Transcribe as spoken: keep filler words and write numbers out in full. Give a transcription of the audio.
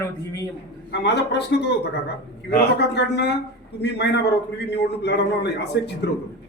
होती मी. हा, माझा प्रश्न तो होता काका की विरोधकांकडनं तुम्ही महिनाभरापूर्वी निवडणूक लढवणार नाही असं एक चित्र होतं.